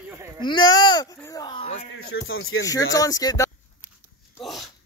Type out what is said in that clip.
No! Let's do shirts on skins. Shirts on skin.